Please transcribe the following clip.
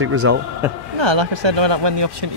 Result. No, like I said, when the opportunity